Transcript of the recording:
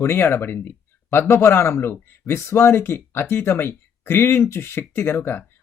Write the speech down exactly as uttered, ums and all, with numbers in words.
కొనియాడబడింది. పద్మపురాణంలో విశ్వానికి అతీతమై క్రీడించు శక్తి గనుక.